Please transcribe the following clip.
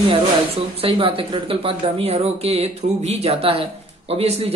Arrow also. सही बात है, critical path dummy arrow के थ्रू भी जाता है, ऑब्वियसली।